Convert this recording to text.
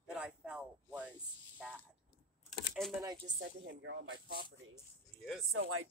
that I felt was bad. And then I just said to him, you're on my property. He is. So I